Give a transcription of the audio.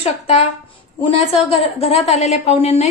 शकता. उन्हाचं घरात आलेल्या पाहुण्यांना.